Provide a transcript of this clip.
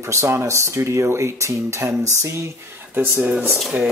PreSonus Studio 1810C. This is a